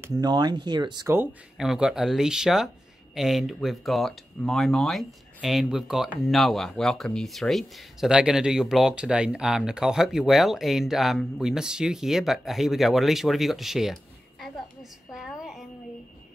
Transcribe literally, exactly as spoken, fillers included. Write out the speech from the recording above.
Nine here at school, and we've got Alicia, and we've got Mai Mai, and we've got Noah. Welcome, you three. So they're gonna do your blog today, um, Nicole. Hope you're well, and um, we miss you here, but here we go. What, Alicia, what have you got to share? I got this flower, and we